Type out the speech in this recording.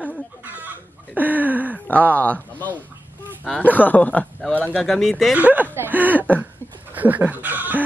Mamaw. Ha? Walang gagamitin?